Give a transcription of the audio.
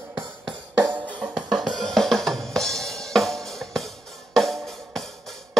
(no speech)